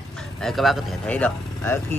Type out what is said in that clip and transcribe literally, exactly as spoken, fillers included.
Đấy, các bác có thể thấy được. Đấy, khi.